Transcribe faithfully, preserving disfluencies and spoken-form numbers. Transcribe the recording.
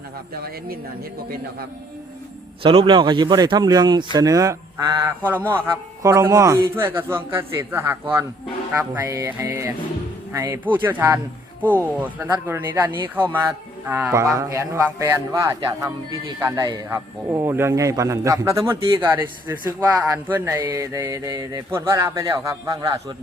นะครับแต่ว่าแอดมินนั่นเฮ็ดบ่เป็นดอกครับ สรุปแล้วก็สิบ่ได้ทำเรื่องเสนอ อ่าคอรมอครับ ครม. รัฐมนตรีช่วยกระทรวงเกษตรสหกรณ์ครับให้ให้ให้ผู้เชี่ยวชาญผู้สันทัดกรณีด้านนี้เข้ามาอ่า ป๋าว างแผนวางแผนว่าจะทำวิธีการใดครับผม โอ้เรื่องใหญ่ปานนั้นเด้อ ครับรัฐมนตรีก็ได้สึกว่าอันเพื่อนในในในในพ้นวาระไปแล้วครับว่างล่าสุด